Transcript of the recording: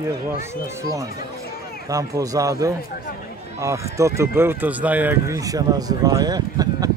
Je własny słoń. Tam позаду. А хто то быв, то знає, як він ся называє.